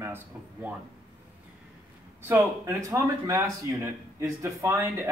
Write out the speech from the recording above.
Mass of 1. So an atomic mass unit is defined